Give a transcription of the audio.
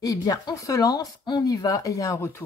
Eh bien, on se lance, on y va et il y a un retour.